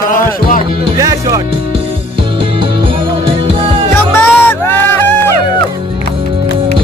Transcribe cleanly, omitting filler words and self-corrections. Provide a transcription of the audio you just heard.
Yeah, Ashwak.